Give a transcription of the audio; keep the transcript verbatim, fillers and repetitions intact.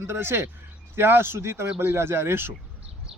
છે ત્યાં સુધી તમે બલિરાજા રહેશો.